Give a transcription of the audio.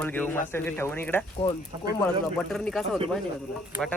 घेऊ मस्त ठेवून इकडे. कोण कोण बोला तुला? बटरनी कसा होतो माहिती का तुला? बटर.